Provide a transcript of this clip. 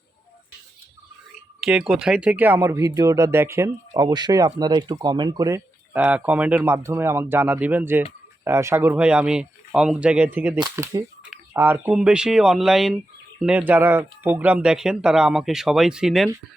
কে কোথায় থেকে আমার ভিডিওটা দেখেন অবশ্যই আপনারা একটু কমেন্ট করে কমেন্টের মাধ্যমে আমাকে জানা দিবেন যে সাগর ভাই আমি অমুক জায়গায় থেকে দেখতেছি। আর কম বেশি অনলাইনে যারা প্রোগ্রাম দেখেন তারা আমাকে সবাই চিনেন।